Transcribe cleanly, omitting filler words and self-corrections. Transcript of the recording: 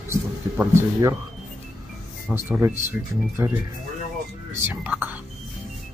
Ставьте пальцы вверх. Оставляйте свои комментарии. Всем пока.